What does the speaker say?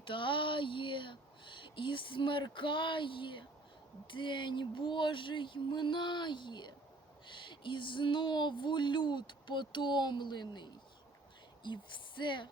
Тає і смеркає, день Божий минає, і знову люд потомлений, і все.